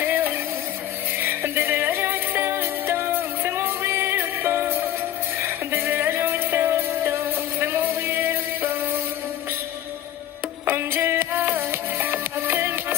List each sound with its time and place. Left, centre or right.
0.0 s a sound: right
1.2 s music: right
10.7 s music: right